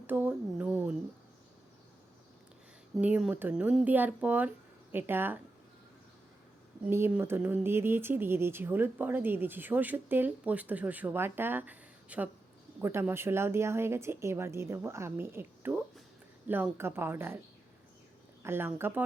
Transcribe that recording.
তো নুন, নিয়ম মতো নুন দেওয়ার পর এটা নিয়ম মতো নুন দিয়ে দিয়েছি, দিয়ে দিয়েছি হলুদ পাউডার, দিয়ে দিয়েছি সরষের তেল, পোস্ত সরষে বাটা, সব গোটা মশলাও দেওয়া হয়ে গেছে। এবার দিয়ে দেবো আমি একটু লঙ্কা পাউডার। আর লঙ্কা পাউডার।